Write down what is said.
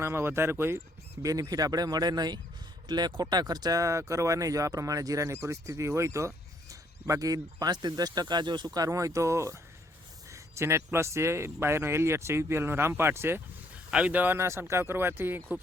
આમાં વધારે કોઈ બેનિફિટ આપણે મળે નહીં, એટલે ખોટા ખર્ચા કરવા નહીં જો આ પ્રમાણે જીરાની પરિસ્થિતિ હોય તો. બાકી 5થી 10% જો સુકારું હોય તો જેનેટ પ્લસ છે, બાયરનો એલિયટ છે, યુપીએલનો રામપાટ છે, આવી દવાના છંટકાવ કરવાથી ખૂબ.